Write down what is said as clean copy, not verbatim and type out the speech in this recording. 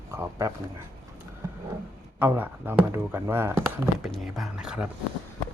ขอแป๊บหนึ่งนะ เอาล่ะ เรามาดูกันว่าข้างในเป็นไงบ้างนะครับ